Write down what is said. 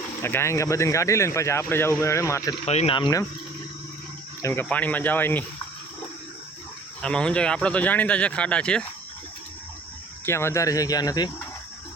ગાય કે બધીને કાઢી લઈને પછી આપણે જવું પડે માથે ફરીને આમને એમ, કેમ કે પાણીમાં જવાય નહીં. આમાં શું છે કે આપણે તો જાણીતા છે ખાડા છે, ક્યાં વધારે છે ક્યાં નથી.